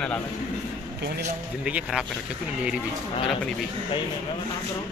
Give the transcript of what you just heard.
क्यों नहीं लाऊंगा? जिंदगी खराब कर रखी है तूने मेरी भी और अपनी भी। सही में मैं बता रहा हूँ।